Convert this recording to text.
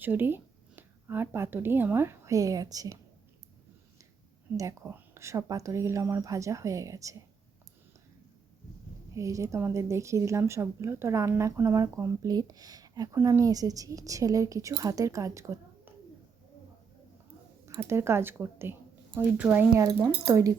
কচুরি আর পাতুরি আমার হয়ে গেছে। দেখো সব পাতুরিগুলো আমার ভাজা হয়ে গেছে। এই যে তোমাদের দেখিয়ে দিলাম সবগুলো। তো রান্না এখন আমার কমপ্লিট। এখন আমি এসেছি ছেলের কিছু হাতের কাজ করতে, ওই ড্রয়িং অ্যালবাম তৈরি।